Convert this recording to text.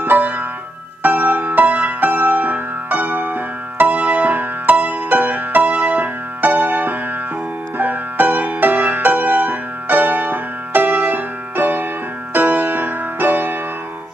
(no speech)